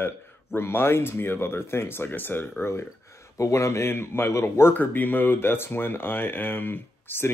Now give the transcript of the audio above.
Remind me of other things, like I said earlier. But when I'm in my little worker bee mode, that's when I am sitting.